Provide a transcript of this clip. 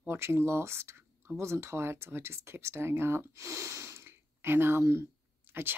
Watching Lost. I wasn't tired, so I just kept staying up. And I